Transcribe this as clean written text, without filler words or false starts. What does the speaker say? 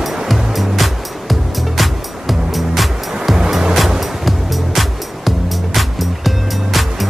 (no speech)